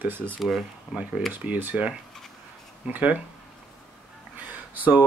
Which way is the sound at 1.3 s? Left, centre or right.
Right.